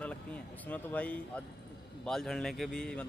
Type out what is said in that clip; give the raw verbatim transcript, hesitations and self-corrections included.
लगती हैं। उसमें तो भाई बाल झड़ने के भी मतलब।